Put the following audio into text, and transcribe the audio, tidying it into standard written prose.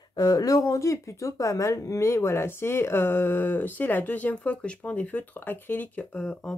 Le rendu est plutôt pas mal, mais voilà, c'est la deuxième fois que je prends des feutres acryliques en